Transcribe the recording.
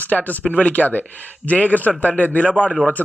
Status പിൻവലിക്കാതെ Jayakrishnan തന്റെ നിലപാടിൽ ഉറച്ചു.